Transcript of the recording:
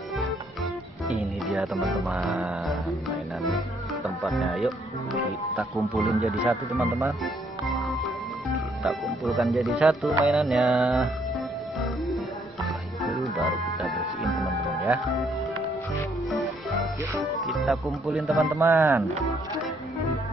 Ini dia teman-teman, mainan tempatnya. Yuk kita kumpulin jadi satu teman-teman. Kita kumpulkan jadi satu mainannya. Setelah itu baru kita bersihin teman-teman ya. Yuk kita kumpulin teman-teman.